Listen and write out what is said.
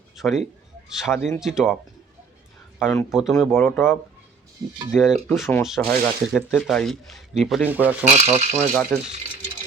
Sorry 7 ইঞ্চি টব, কারণ প্রথমে বড় টব দেওয়ার একটু সমস্যা হয় গাছের ক্ষেত্রে। তাই রিপোর্টিং করার সময় সবসময় গাছের।